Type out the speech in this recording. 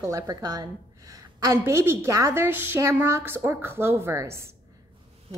The leprechaun. And baby gathers shamrocks or clovers.